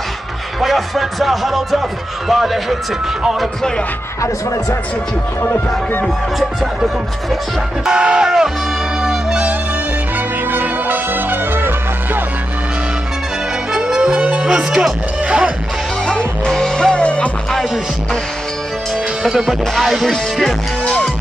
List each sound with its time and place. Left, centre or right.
0.6 s speech: centre
5.4 s speech: left
6.6 s music: centre
7.8 s speech: centre
9.0 s music: centre
10.5 s music: right
13.7 s music: centre
16.1 s music: centre
19.3 s speech: centre